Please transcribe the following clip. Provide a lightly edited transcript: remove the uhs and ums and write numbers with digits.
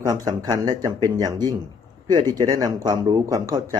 ความสำคัญและจำเป็นอย่างยิ่ง เพื่อที่จะได้นำความรู้ความเข้าใจ